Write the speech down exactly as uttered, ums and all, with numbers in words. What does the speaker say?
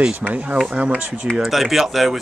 These, mate, how, how much would you? Uh, They'd be up there with.